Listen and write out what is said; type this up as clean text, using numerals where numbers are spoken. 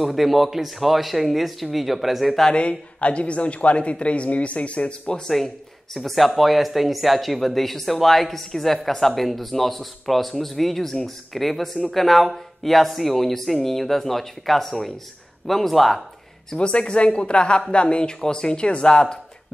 Demóclis Rocha e neste vídeo apresentarei a divisão de 43.600 por 100. Se você apoia esta iniciativa, deixe o seu like. Se quiser ficar sabendo dos nossos próximos vídeos, inscreva-se no canal e acione o sininho das notificações. Vamos lá! Se você quiser encontrar rapidamente o quociente exato